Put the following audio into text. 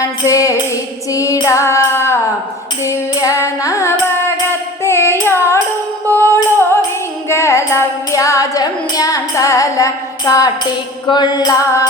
സേവിച്ചിടാം. ദിവ്യ നവകത്തെയാടുമ്പോളോ വിങ്കലവ്യാജം ഞാൻ തല കാട്ടിക്കൊള്ളാം.